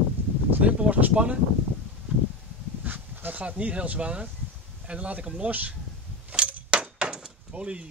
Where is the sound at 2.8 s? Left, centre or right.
Right.